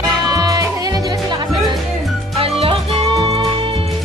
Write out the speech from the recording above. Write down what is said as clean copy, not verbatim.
Guys, ayan, nandiyan na sila kasi. Ang laki!